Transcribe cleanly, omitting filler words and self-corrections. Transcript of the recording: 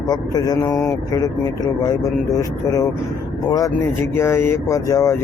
ભક્તજનો, ખેડૂત મિત્રો, ભાઈબંધ, દોસ્તરો, ભોળાદની જગ્યાએ એકવાર જવા.